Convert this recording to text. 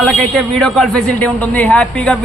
వాళ్ళకైతే video call facility ఉంటుంది. హ్యాపీగా.